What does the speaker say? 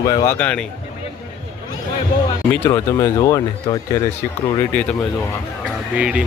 ભાઈ વાઘાણી. મિત્રો, તમે જુઓ ને તો અત્યારે સિક્યુરિટી તમે જુઓ, આ બિલ્ડિંગ.